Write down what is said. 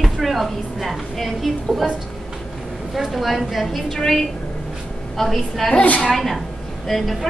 History of Islam. And his first one, the history of Islam in China. The first.